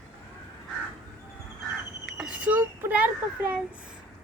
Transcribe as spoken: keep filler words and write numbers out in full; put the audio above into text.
சூப்பராக இருக்கும் ஃப்ரெண்ட்ஸ்.